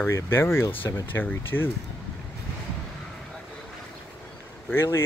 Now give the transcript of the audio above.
A burial cemetery too. Really